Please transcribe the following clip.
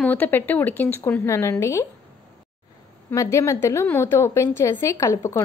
మూత పెట్టి ఉడికించుకుంటున్నానండి. మధ్య మధ్యలో మూత ఓపెన్ చేసి కలుపుకోండి.